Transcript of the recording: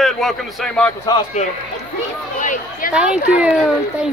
Welcome to St. Michael's Hospital. Thank you. Thank.